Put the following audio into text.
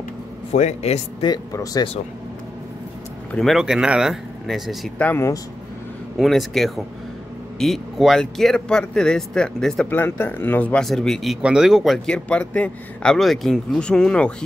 Fue este proceso. Primero que nada, necesitamos un esquejo. Y cualquier parte de esta planta nos va a servir. Y cuando digo cualquier parte, hablo de que incluso una hojita.